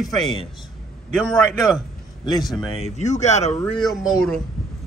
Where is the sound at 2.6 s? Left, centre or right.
Left.